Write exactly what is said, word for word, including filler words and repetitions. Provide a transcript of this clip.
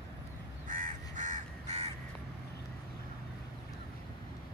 (no speech)